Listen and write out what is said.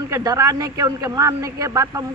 उनके डराने के, उनके मारने के बात।